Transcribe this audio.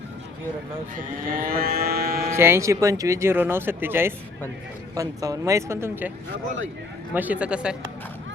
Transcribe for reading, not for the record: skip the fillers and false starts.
0947. 86250947 55. म्हैस पण तुमचे? म्हशीचं कसं आहे?